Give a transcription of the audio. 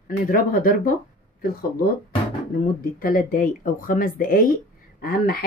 هنضربها ضربة في الخلاط لمدة 3 دقايق أو 5 دقايق. اهم حاجة.